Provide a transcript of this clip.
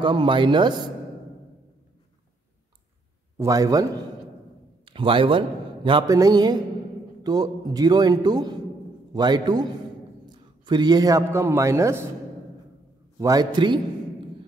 Minus y1, y1 यहाँ पे नहीं है तो 0 इंटू y2, फिर ये है आपका माइनस y3।